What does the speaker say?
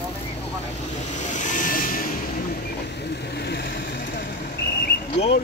Your.